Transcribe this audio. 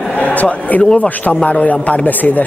Szóval én olvastam már olyan párbeszédes.